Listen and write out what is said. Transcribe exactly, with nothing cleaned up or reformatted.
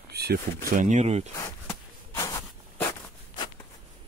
Все функционируют.